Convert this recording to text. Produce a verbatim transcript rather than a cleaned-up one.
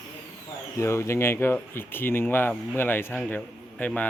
เดี๋ยวยังไงก็อีกทีนึงว่าเมื่อไหร่ช่างจะได้มา